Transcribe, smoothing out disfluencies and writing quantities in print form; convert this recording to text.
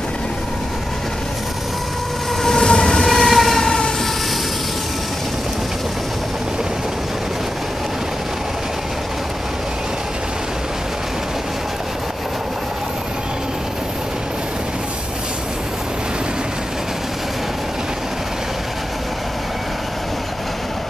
(no speech)